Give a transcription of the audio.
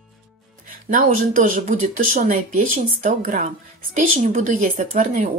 На ужин тоже будет тушеная печень 100 грамм. С печенью буду есть отварные.